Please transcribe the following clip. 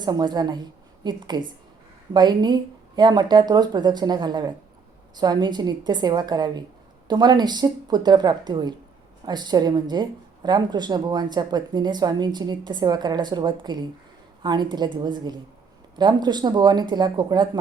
समजला नाही इतकेच. बाईंनी या मठात रोज प्रदक्षिणा घालाव्यात. स्वामींची नित्यसेवा करावी. तुम्हाला निश्चित पुत्रप्राप्ती होईल. आश्चर्य म्हणजे रामकृष्णबुवांच्या पत्नीने स्वामींची नित्यसेवा करायला सुरुवात केली आणि तिला दिवस गेले. रामकृष्णबुवांनी तिला कोकणात.